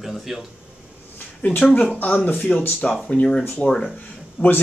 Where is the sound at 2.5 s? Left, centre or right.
Centre.